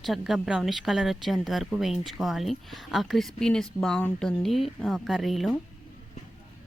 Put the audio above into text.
చక్కగా brownish colour వచ్చేంత వరకు వేయించుకోవాలి. ఆ క్రిస్పీనెస్ బాగుంటుంది కర్రీలో.